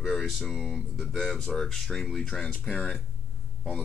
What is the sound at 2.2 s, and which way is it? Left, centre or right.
Speech, centre.